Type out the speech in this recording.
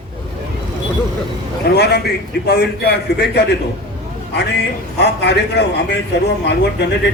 सर्वांना मी दीपावलीच्या शुभेच्छा देतो आणि हा कार्यक्रम आम्ही सर्व मालवण जनते.